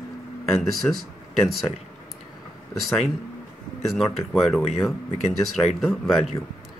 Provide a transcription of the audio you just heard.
and this is tensile. The sign is not required over here. We can just write the value.